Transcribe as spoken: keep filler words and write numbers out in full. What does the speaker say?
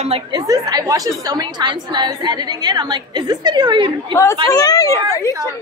I'm like, is this, I watched this so many times when I was editing it. I'm like, is this video even, even Oh, it's funny hilarious. anymore? Are you kidding?